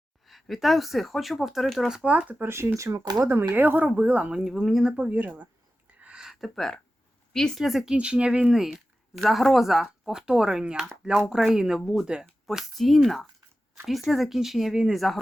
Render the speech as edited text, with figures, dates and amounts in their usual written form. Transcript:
Вітаю всіх! Хочу повторити розклад тепер ще іншими колодами. Я його робила, ви мені не повірили. Тепер, після закінчення війни, загроза повторення для України буде постійна. Після закінчення війни загроза.